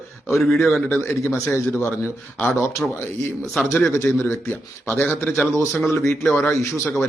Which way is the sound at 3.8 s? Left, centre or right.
Left.